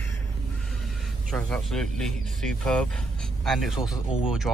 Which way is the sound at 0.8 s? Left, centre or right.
Centre.